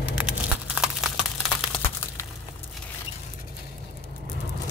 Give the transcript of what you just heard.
(no speech)